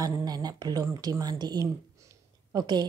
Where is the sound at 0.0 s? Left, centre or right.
Centre.